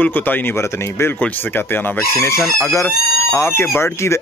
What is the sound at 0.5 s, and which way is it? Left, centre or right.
Speech, left.